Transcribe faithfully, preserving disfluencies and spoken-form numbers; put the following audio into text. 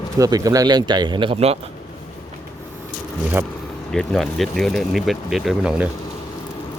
เพื่อเป็นกำลังแรงใจนะครับเนาะ นี่ครับเด็ดหน่อยเด็ดเนื้อนี่เด็ดเด็ดเลยพี่น้องเนี่ย